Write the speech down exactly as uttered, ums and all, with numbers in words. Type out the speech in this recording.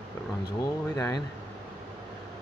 That runs all the way down.